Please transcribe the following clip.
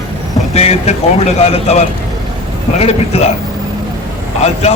പ്രത്യേകിച്ച് കോവിഡ് കാലത്ത് അവർ പ്രകടിപ്പിച്ചതാണ്. ആശാ.